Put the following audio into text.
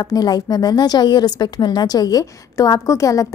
अपने लाइफ में मिलना चाहिए, रिस्पेक्ट मिलना चाहिए। तो आपको क्या लगता